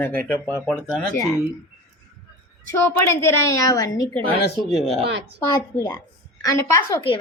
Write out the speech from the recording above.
કઈ ટપ્પા પડતા નથી. છ પડે ને ત્યારે અહીંયા આવવાનું નીકળે. આને શું કહેવાય? પાંચ. પાંચ પીડા. અને પાસો કહેવાય.